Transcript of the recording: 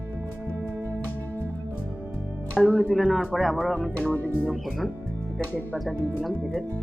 আলুগুলো তুলে নেওয়ার পরে আবারও আমি তেলের মধ্যে দিয়ে দেবো ফোড়ন, একটা তেজপাতা দিয়ে দিলাম কেটে।